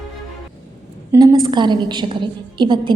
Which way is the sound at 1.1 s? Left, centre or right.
Centre.